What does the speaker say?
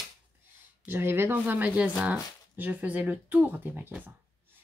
J'arrivais dans un magasin, je faisais le tour des magasins.